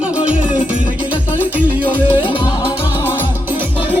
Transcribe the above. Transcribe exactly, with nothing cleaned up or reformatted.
പിറകിലെ തളിർക്കിളിയോള്.